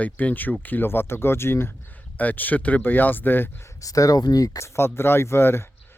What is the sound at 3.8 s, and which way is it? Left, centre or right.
Speech, left.